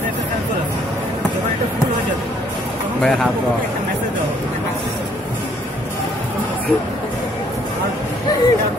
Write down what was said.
একটা সেন্সর আছে, যখন এটা ফুল হয়ে যাবে তখন ভাইয়ের হাত একটা মেসেজ দেওয়া হবে। আর।